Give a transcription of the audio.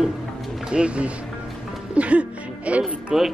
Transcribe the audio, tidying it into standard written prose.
It's